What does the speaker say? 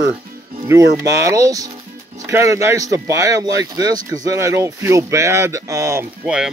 Newer models. It's kind of nice to buy them like this because then I don't feel bad. Boy, I'm